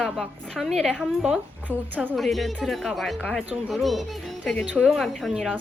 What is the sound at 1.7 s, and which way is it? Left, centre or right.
Speech, right.